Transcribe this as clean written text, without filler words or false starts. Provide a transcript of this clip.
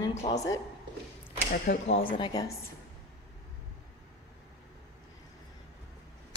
Closet, or coat closet, I guess.